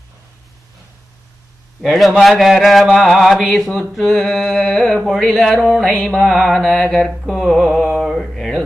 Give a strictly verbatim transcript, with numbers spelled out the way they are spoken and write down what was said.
எழுமகரவாவி சுற்று பொழிலருணை மாநகர்கோள் எழு.